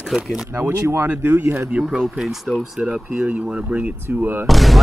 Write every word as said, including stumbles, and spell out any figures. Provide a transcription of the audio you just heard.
Cooking. Now what you want to do, you have your propane stove set up here. You want to bring it to uh,